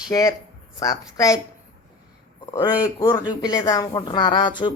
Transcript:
Share, subscribe. కూర చూపిలేదా అనుకుంటున్నారా?